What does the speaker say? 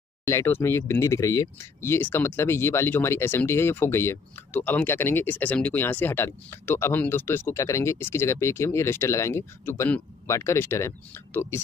Light है उसमें ये एक बिंदी दिख रही है, ये इसका मतलब है ये वाली जो हमारी SMD है ये फूक गई है। तो अब हम क्या करेंगे, इस SMD को यहाँ से हटा दें। तो अब हम दोस्तों इसको क्या करेंगे, इसकी जगह पे एक हम ये रजिस्टर लगाएंगे जो 1 वाट का रजिस्टर है। तो इस